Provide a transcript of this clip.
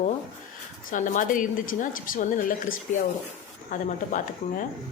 So அந்த மாதிரி இருந்துச்சுன்னா சிப்ஸ் வந்து நல்லா கிறிஸ்பியாக வரும். அதை மட்டும் பார்த்துக்குங்க.